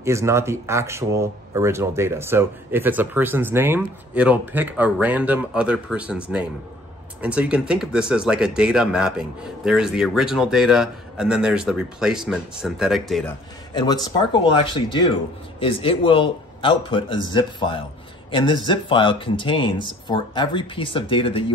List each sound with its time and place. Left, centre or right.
0.0 s a man's voice: centre
14.0 s speech: centre